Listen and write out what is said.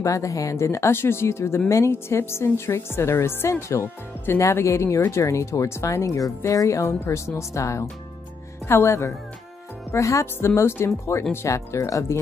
By the hand and ushers you through the many tips and tricks that are essential to navigating your journey towards finding your very own personal style. However, perhaps the most important chapter of the